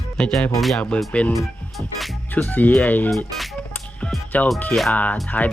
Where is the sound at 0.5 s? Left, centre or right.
Centre.